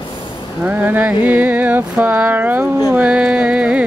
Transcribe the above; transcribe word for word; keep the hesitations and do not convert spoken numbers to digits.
On a hill far away.